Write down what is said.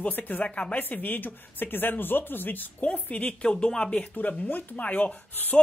Se você quiser acabar esse vídeo, se quiser nos outros vídeos conferir que eu dou uma abertura muito maior sobre